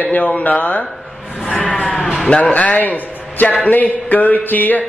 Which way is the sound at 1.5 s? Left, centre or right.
Left.